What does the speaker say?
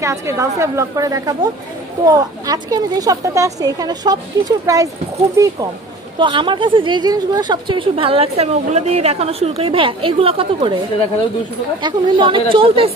আজকে গাউসিয়া ব্লগ করে দেখাবো। তো আজকে আমি যে সপ্তাহে আসছি এখানে সব কিছুর প্রাইস খুবই কম। তো আমার কাছে যে জিনিসগুলো সবচেয়ে বেশি ভালো লাগছে আমি ওগুলো দিয়ে দেখানো শুরু করি। ভাইয়া এগুলো কত করে? এখন কিন্তু অনেক চলতেছে।